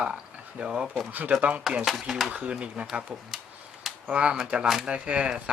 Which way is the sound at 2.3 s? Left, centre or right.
Centre.